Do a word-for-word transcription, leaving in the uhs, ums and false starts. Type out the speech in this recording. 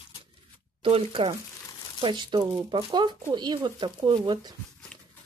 Только почтовую упаковку и вот такую вот.